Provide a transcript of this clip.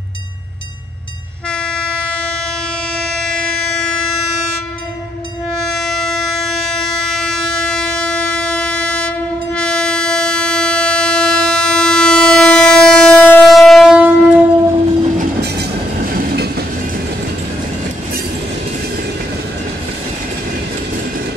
(no speech)